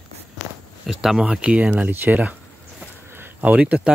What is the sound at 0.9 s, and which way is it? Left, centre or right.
Speech, centre.